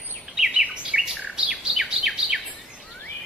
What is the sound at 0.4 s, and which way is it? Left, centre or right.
Bird, centre.